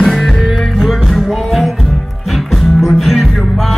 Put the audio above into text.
What you want, but keep your mind.